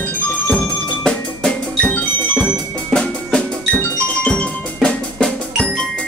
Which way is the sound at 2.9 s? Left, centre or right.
Centre.